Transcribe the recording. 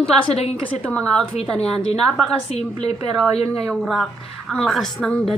Klase din kasi itong mga outfit ni Angie. Napaka-simple pero yun nga yung rock. Ang lakas ng